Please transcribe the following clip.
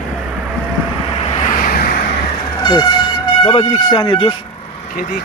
Evet. Babacığım 2 saniye dur. Kedi.